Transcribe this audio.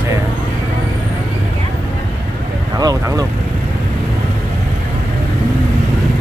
Nè. Thẳng luôn, thẳng luôn.